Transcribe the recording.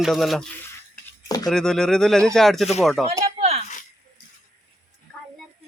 ഉണ്ടെന്നല്ലോ. റിതുല് റിതുല് നീ ചാടിച്ചിട്ട് പോട്ടോ.